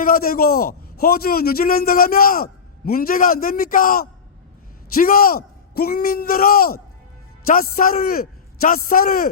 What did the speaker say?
되고 호주, 뉴질랜드 가면 문제가 안 됩니까? 지금 국민들은 자살을.